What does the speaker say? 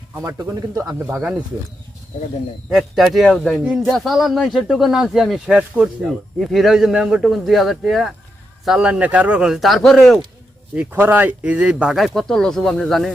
আমার টোকন কিন্তু আপনি বাগান নিছেন, একটা টিয়াও দেয়নি। তিনটা চালান মানুষের টোকন আনছি, আমি শেষ করছি। এই ফিরে ওই যে মেম্বার টোকন 2000 টাকা চালান না কারবার করছি, তারপরেও এই খরায় এই যে বাগায় কত লস হবো আপনি জানেন?